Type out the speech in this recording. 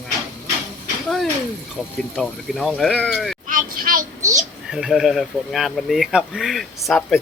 เอ้ยขอกินต่อเลยพี่น้องเอ้ย ผลงานวันนี้ครับซัดไป